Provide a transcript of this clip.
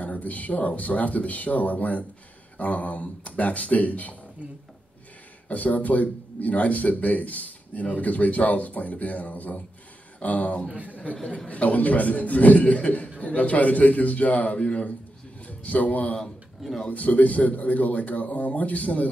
Of the show. So after the show, I went backstage. I said I played, you know, I just said bass, you know, because Ray Charles was playing the piano. So I wasn't trying to, not trying to take his job, you know. So, you know, so they said, they go like, why don't you send